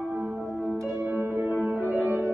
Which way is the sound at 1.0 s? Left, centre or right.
Right.